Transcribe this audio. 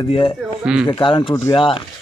दिए, उसके कारण टूट गया।